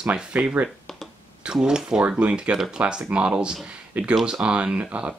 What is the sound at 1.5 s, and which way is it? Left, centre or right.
Speech, centre.